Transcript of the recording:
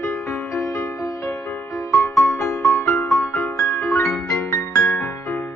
(no speech)